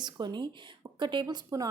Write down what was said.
తీసుకొని 1 table spoon.